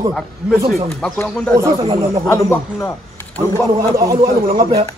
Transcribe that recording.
Monsieur, makolo yango nde alongwa kuna. Alongolanga mpe.